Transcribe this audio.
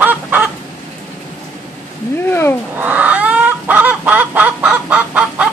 Yeah.